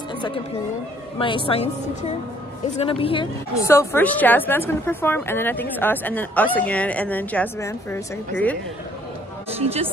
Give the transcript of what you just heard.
In second period, my science teacher is gonna be here. So first jazz band's gonna perform, and then I think it's us, and then us again, and then jazz band for second period. She just